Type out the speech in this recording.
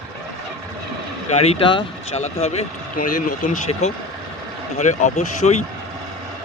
গাড়িটা চালাতে হবে। তোমরা যদি নতুন শেখো তাহলে অবশ্যই।